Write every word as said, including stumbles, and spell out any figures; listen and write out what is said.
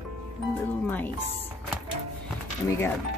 The little mice. And we got